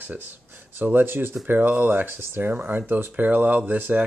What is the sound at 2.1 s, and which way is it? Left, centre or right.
Speech, right.